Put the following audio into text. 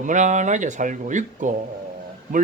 무난하게 살고 있고.